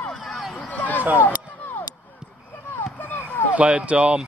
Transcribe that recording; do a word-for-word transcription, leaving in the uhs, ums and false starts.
Played, Dom.